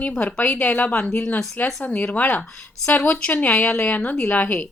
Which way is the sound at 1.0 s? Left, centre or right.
Centre.